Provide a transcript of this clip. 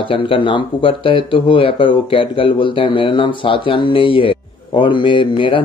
साचान का नाम पुकारता है तो हो यहाँ पर वो कैट गर्ल बोलता है मेरा नाम साचान नहीं है और मेरा